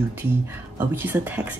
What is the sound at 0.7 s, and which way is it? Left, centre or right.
Speech, centre.